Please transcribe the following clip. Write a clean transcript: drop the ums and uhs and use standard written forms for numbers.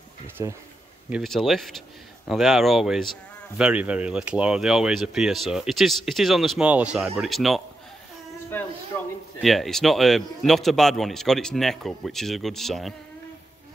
Give it a lift. Now they are always very, very little, or they always appear so. It is on the smaller side, but it's not. It's fairly strong, isn't it? Yeah, it's not a bad one. It's got its neck up, which is a good sign.